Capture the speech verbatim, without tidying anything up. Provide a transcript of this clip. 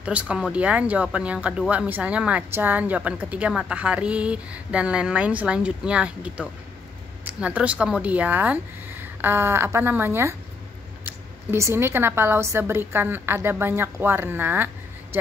Terus kemudian jawaban yang kedua misalnya macan, jawaban ketiga matahari, dan lain-lain selanjutnya gitu. Nah, terus kemudian uh, apa namanya? Di sini kenapa 老师 berikan ada banyak warna?